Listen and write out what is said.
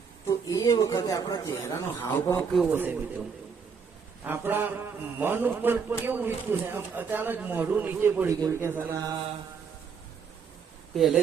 તો એ વખતે આપણા ચહેરાનો હાવભાવ કેવો હશે મિત્રો? આપણા મન ઉપર કેવું વીતતું છે? આમ અચાનક મોઢું નીચે પડી ગયું કે સાલા પહેલે.